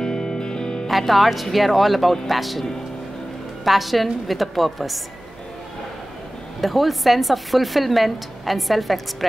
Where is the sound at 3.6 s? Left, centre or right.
Centre.